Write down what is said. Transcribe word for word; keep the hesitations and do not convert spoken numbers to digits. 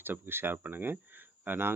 வாட்ஸ்அப்புக்கு share பண்ணுங்கள். நாங்கள்.